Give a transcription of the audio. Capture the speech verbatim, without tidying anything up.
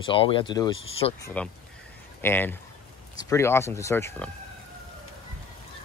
So all we have to do is search for them, and it's pretty awesome to search for them.